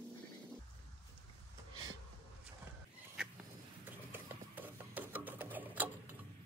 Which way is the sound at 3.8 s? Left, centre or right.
Centre.